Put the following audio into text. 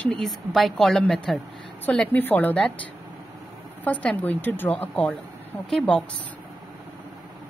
Is by column method. So let me follow that. First I'm going to draw a column, okay, box.